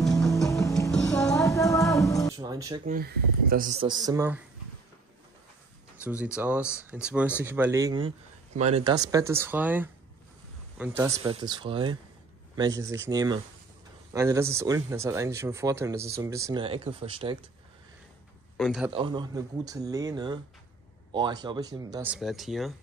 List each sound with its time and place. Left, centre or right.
0.0 s music: centre
2.3 s speech: centre
2.8 s speech: right
3.8 s speech: centre
6.0 s speech: centre
11.0 s speech: centre
18.6 s speech: centre
18.9 s speech: centre